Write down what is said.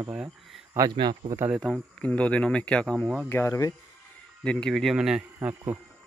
पाया। आज मैं आपको बता देता हूँ इन 2 दिनों में क्या काम हुआ। 11वें दिन की वीडियो मैंने आपको।